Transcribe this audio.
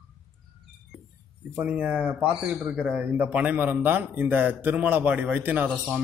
இப்போ நீங்கள் பார்த்துக்கிட்டு இருக்கிற இந்த பனைமரம் தான் இந்த திருமழபாடி வைத்தியநாத சுவாமி.